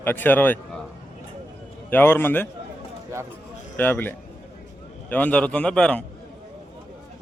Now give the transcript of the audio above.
1,60,000. ఎవరు మంది? ప్యాపిలి. ఏమైనా జరుగుతుందా బేరం?